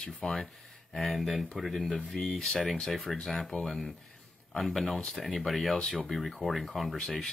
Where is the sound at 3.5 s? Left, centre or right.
Centre.